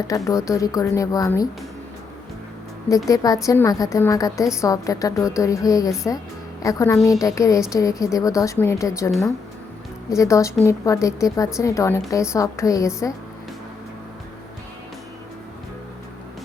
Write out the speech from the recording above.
একটা ডো তৈরি করে নেব আমি। দেখতে পাচ্ছেন মাখাতে মাখাতে সফট একটা ডো তৈরি হয়ে গেছে। এখন আমি এটাকে রেস্টে রেখে দেব 10 মিনিটের জন্য। এই যে 10 মিনিট পর দেখতে পাচ্ছেন এটা অনেকটাই সফট হয়ে গেছে।